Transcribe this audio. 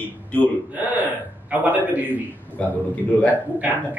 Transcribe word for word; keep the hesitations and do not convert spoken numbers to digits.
Kidul. Nah, Kabupaten Kediri. Bukan Gunung Kidul kan? Bukan.